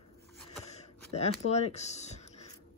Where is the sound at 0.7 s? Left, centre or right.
Left.